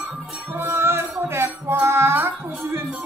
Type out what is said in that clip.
Cô ơi, cô đẹp quá, cô duyên.